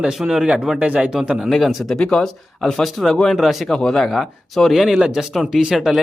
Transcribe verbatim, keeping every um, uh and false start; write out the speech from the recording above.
ಅಶ್ವಿನಿ ಅವರಿಗೆ ಅಡ್ವಾಂಟೇಜ್ ಆಯಿತು ಅಂತ ನನಗೆ ಅನ್ಸುತ್ತೆ. Because ಅಲ್ಲಿ first Raghu and Rashika ಹೋದಾಗ, ಸೊ ಅವ್ರು ಏನಿಲ್ಲ, ಜಸ್ಟ್ ಒಂದು ಟೀ ಶರ್ಟಲ್ಲೇ.